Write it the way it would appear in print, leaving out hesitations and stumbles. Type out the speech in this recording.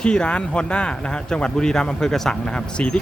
ที่ร้าน Honda นะฮะจังหวัดบุรีรัมย์อำเภอกระสังนะครับสีที่